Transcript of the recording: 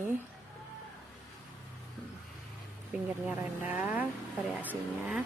Pinggirnya renda, variasinya.